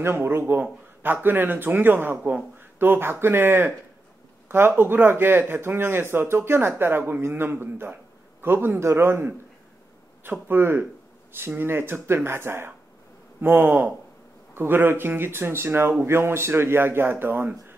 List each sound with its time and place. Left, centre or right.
0.0 s a man's voice: right